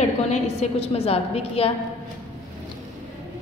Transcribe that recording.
लड़कों ने इससे कुछ मजाक भी किया।